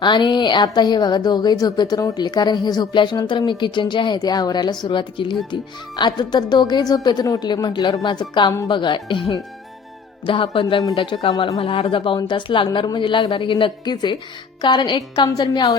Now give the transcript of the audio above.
आणि आता हे बघा, दोघंही झोपेतून उठले, कारण हे झोपल्याच्या नंतर मी किचन जे आहे ते आवरायला सुरुवात केली होती. आता तर दोघेही झोपेतून उठले म्हटल्यावर माझं काम बघा, 10-15 मिनिटाच्या कामाला मला अर्धा पाऊण तास लागणार म्हणजे लागणार, हे नक्कीच आहे. कारण एक काम जर मी.